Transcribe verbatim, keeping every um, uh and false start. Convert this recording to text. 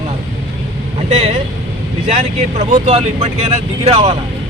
అంటే నిజానికి ప్రభుత్వాలు ఇప్పటికైనా దిగి రావాలా.